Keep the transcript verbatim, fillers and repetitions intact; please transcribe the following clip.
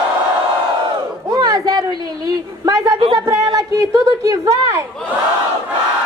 um a zero Lili, mas avisa pra ela que tudo que vai...